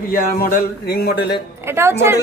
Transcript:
Model, ring মডেলের। এটা হচ্ছে।